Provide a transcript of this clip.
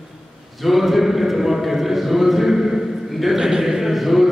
ዘወትር እንደተሟገተ፣ ዘወትር እንደጠየቀ፣ ዘወትር።